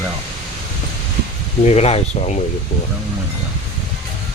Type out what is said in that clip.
แล้ว มีเวลาอยู่2 มื้ออยู่ปู่ 2 มื้อแล้ว